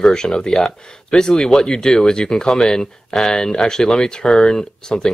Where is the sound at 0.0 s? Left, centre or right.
Centre.